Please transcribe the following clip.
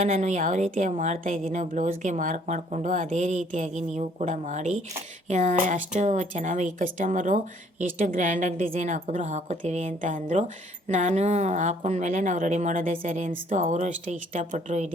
ನಾನು ಯಾವ ರೀತಿಯಾಗಿ ಮಾಡ್ತಾಯಿದ್ದೀನೋ ಬ್ಲೌಸ್ಗೆ ಮಾರ್ಕ್ ಮಾಡಿಕೊಂಡು ಅದೇ ರೀತಿಯಾಗಿ ನೀವು ಕೂಡ ಮಾಡಿ. ಅಷ್ಟು ಚೆನ್ನಾಗಿ ಕಸ್ಟಮರು ಎಷ್ಟು ಗ್ರ್ಯಾಂಡಾಗಿ ಡಿಸೈನ್ ಹಾಕಿದ್ರು ಹಾಕೋತೀವಿ ಅಂತ ಅಂದರು. ನಾನು ಹಾಕೊಂಡ್ಮೇಲೆ ನಾವು ರೆಡಿ ಮಾಡೋದೇ ಸರಿ ಅನಿಸ್ತು. ಅವರು ಅಷ್ಟೇ ಇಷ್ಟಪಟ್ಟರು ಈ.